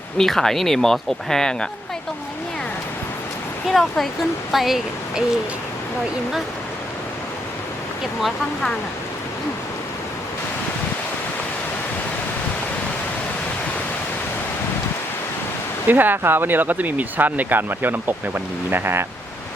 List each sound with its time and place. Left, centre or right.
0.2 s speech: centre
3.7 s speech: centre
15.9 s speech: right